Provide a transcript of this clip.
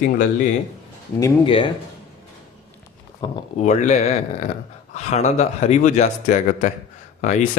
ತಿಂಗಳಲ್ಲಿ ನಿಮಗೆ ಒಳ್ಳೆ ಹಣದ ಹರಿವು ಜಾಸ್ತಿ ಆಗುತ್ತೆ. ಈ.